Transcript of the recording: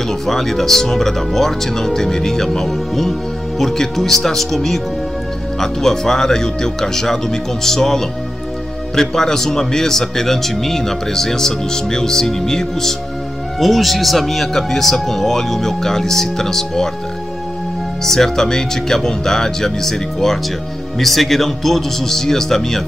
Pelo vale da sombra da morte não temeria mal algum, porque tu estás comigo. A tua vara e o teu cajado me consolam. Preparas uma mesa perante mim na presença dos meus inimigos. Unges a minha cabeça com óleo, o meu cálice transborda. Certamente que a bondade e a misericórdia me seguirão todos os dias da minha